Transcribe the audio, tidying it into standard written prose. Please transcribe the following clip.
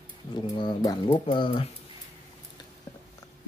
Dùng bản lốp.